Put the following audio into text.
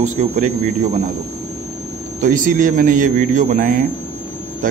उसके ऊपर एक वीडियो बना दो। तो इसीलिए मैंने ये वीडियो बनाए हैं।